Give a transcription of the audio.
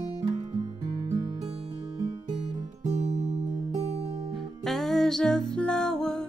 As a flower.